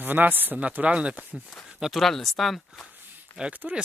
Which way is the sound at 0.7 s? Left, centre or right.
Right.